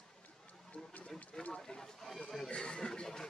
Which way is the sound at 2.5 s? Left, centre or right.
Left.